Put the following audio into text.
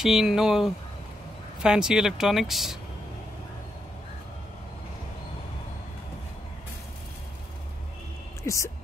No fancy electronics. It's